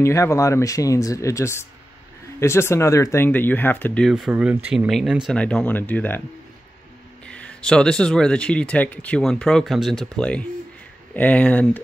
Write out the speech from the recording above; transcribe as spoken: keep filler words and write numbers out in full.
You have a lot of machines, it, it just it's just another thing that you have to do for routine maintenance, and I don't want to do that. So this is where the Qidi Tech Q one Pro comes into play. And